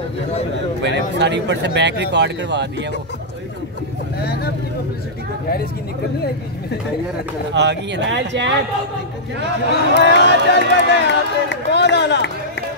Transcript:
मैंने सारी ऊपर से बैक रिकॉर्ड करवा दिया वो। यार इसकी निकल नहीं आई बीच में। आ गई है ना। बहुत आला।